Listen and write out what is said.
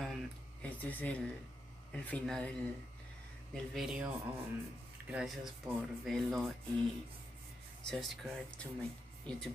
Este es el final del video. Gracias por verlo y subscribe to my YouTube.